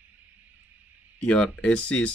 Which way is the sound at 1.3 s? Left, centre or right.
Left.